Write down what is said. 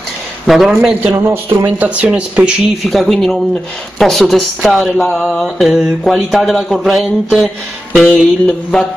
Naturalmente non ho strumentazione specifica, quindi non posso testare la qualità della corrente, il